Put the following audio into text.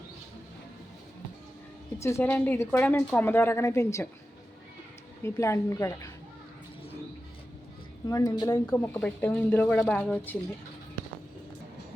ఇది చూసారండి, ఇది కూడా మేము కొమ్మ ద్వారాగానే పెంచాం ఈ ప్లాంట్ని కూడా. ఇంకోండి, ఇందులో ఇంకో మొక్క పెట్టాము, ఇందులో కూడా బాగా వచ్చింది.